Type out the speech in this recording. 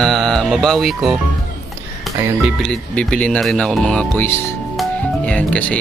Mabawi ko, ayun, bibili na rin ako mga quiz. Yan, kasi.